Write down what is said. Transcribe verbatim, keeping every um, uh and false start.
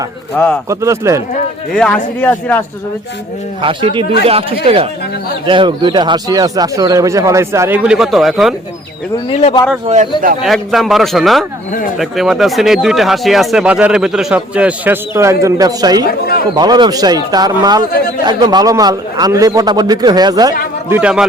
হ্যাঁ। কত বেচলেন? এই আশি আশি আটশো বেচছি। হাসিটি দুইটা আটশো টাকা। যাই হোক, দুইটা হাসি আছে আটশো টাকা বেঁচে ফেলাইছে। আর এগুলি কত এখন? এগুলো নিলে বারোশো একদম। একদম বারোশো না? দেখতে পাচ্ছেন এই দুইটা হাসি আছে। বাজারের ভিতরে সবচেয়ে শ্রেষ্ঠ একজন ব্যবসায়ী, খুব ভালো ব্যবসায়ী। তার মাল একদম ভালো মাল, আনলে পটাপট বিক্রি হয়ে যায়। দুইটা মাল।